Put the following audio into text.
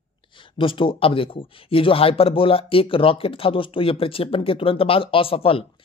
दोस्तों अब देखो, ये जो हाइपरबोला एक रॉकेट था दोस्तों, ये प्रक्षेपण के तुरंत बाद असफल।